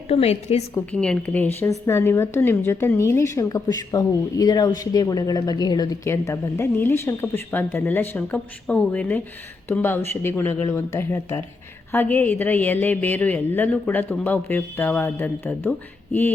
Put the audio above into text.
To Maitri's Cooking and Creations. ನಾನಿವತ್ತು ನಿಮ್ಮ ಜೊತೆ ನೀಲಿ ಶಂಖಪುಷ್ಪ ಹೂವು ಇದರ ಔಷಧೀಯ ಗುಣಗಳ ಬಗ್ಗೆ ಹೇಳೋದಕ್ಕೆ ಅಂತ ಬಂದೆ. ನೀಲಿ ಶಂಖಪುಷ್ಪ ಅಂತನಲ್ಲ, ಶಂಖಪುಷ್ಪ ಹೂವೇನೆ ತುಂಬ ಔಷಧಿ ಗುಣಗಳು ಅಂತ ಹೇಳ್ತಾರೆ. ಹಾಗೆ ಇದರ ಎಲೆ, ಬೇರು ಎಲ್ಲನೂ ಕೂಡ ತುಂಬ ಉಪಯುಕ್ತವಾದಂಥದ್ದು. ಈ